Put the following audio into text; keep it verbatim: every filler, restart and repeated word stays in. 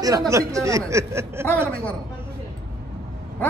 Anda pic. Pruébala, mi gordo.